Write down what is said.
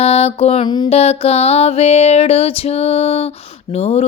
కొండ కావేడుచు నూరు.